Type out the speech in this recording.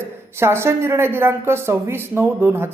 शासन निर्णय दिनांक 26/9/2000.